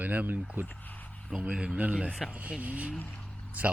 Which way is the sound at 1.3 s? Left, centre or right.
Centre.